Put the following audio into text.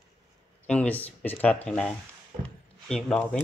អញ្ចឹងវាសកាត់ចឹងដែរយើងដកវិញ។